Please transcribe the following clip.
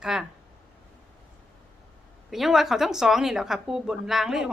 ค่ะ ก็ยังว่าเขาทั้งสองนี่แหละค่ะ ปูบนล่างเลย